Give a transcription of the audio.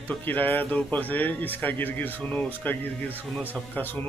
तो किराया दो, ऊपर से इसका गिर गिर सुनो, उसका गिर गिर सुनो, सबका सुनो।